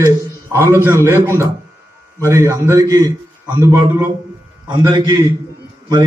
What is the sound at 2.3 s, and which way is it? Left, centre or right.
A man's voice, centre.